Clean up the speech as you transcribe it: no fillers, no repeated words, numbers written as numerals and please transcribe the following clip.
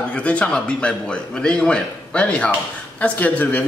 Because they trying to beat my boy, but they ain't win. But anyhow, let's get into the video.